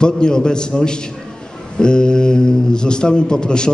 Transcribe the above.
Pod nieobecność zostałem poproszony.